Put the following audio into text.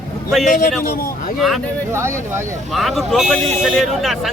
30 చేసినాము. మాకు టోకన్లు ఇస్తలేరు. నా.